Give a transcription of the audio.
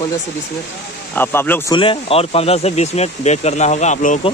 15 से 20 मिनट। आप लोग सुने और 15 से 20 मिनट वेट करना होगा आप लोगों को।